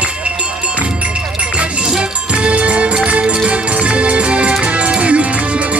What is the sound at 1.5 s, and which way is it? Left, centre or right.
Music, right.